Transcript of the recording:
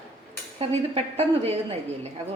കാരണം ഇത് പെട്ടെന്ന് വേകുന്ന അരിയല്ലേ, അതുകൊണ്ട്.